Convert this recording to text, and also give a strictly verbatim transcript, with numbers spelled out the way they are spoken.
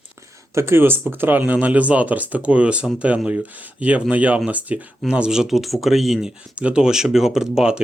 Такий ось спектральний аналізатор з такою ось антеною є в наявності у нас вже тут в Україні. Для того, щоб його придбати,